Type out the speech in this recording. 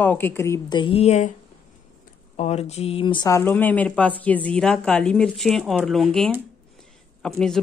पाव के करीब दही है। और जी मसालों में मेरे पास ये ज़ीरा, काली मिर्चें और लौंगे हैं। अपनी।